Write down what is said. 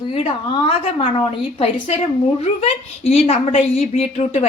വീടാകെ മണമാണ്. ഈ പരിസരം മുഴുവൻ ഈ നമ്മുടെ ഈ ബീട്രൂട്ട്.